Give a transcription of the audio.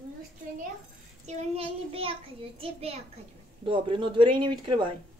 Що них, і вони не бекають, і бекають. Добре, ну дверей не відкривай.